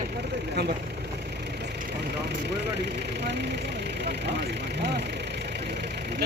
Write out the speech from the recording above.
थांबा.